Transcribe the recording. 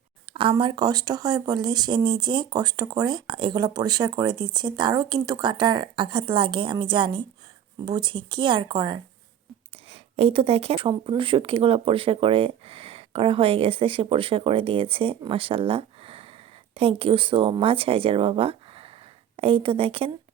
আমার কষ্ট হয় বলে সে নিজে কষ্ট করে এগুলো পরিষ্কার করে দিচ্ছে। তারও কিন্তু কাটার আঘাত লাগে, আমি জানি, বুঝি, কি আর করার। এই তো দেখেন সম্পূর্ণ শুটকিগুলো পরিষ্কার করা হয়ে গেছে, সে পরিষ্কার করে দিয়েছে, মাশাল্লাহ। Thank you so much higher বাবা। এই তো দেখেন।